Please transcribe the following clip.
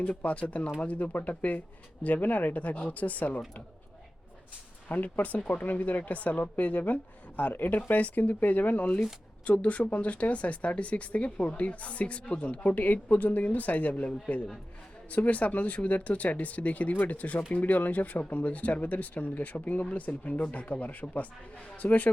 কিন্তু 5 হাতের নামাজি দোপাট্টা পেয়ে যাবেন। আর এটা থাকবে হচ্ছে স্যালোয়ারটা, 100% কটনের ভিতরে একটা স্যালোয়ার পেয়ে যাবেন। আর এটার প্রাইস কিন্তু পেয়ে যাবেন অনলি 1450 টাকা। সাইজ 36 থেকে 46 পর্যন্ত, 48 পর্যন্ত কিন্তু সাইজ অ্যাভেলেবেল পেয়ে যাবেন। সো ভিউয়ার্স, আপনাদের সুবিধার্থে হচ্ছে অ্যাড্রেসটি দেখিয়ে দিব। এটা হচ্ছে shopping video online shop, shop number হচ্ছে 4 ভেতর, Eastern Mallika shopping complex, Elephant Road, Dhaka 1205। So.